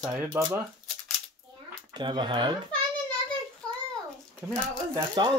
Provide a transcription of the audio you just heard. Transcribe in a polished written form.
Excited, Bubba? Yeah. Can I have a hug? I find another clue. Come here. That's all.